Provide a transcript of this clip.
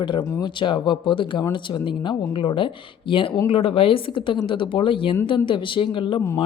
விடுற மூச்சை அவ்வப்போது கவனித்து வந்தீங்கன்னா உங்களோட வயசுக்கு தகுந்தது போல் எந்தெந்த விஷயங்களில்.